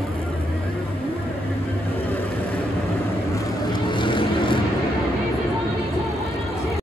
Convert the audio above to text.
(no speech)